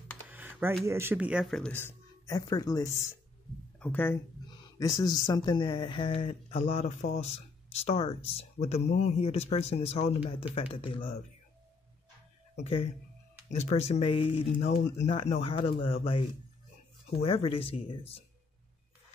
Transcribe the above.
Right? Yeah, it should be effortless. Effortless. Okay? This is something that had a lot of false starts. With the moon here, this person is holding back the fact that they love you. Okay? This person may not know how to love, like whoever this is.